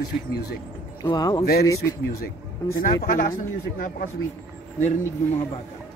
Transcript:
Sweet music. Very Wow, ang sweet. Sweet music. Kasi Ang sweet naman. napakalakas ng music, napaka-sweet. Narinig ng mga bata.